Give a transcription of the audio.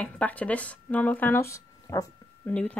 Back to this normal Thanos, or new Thanos.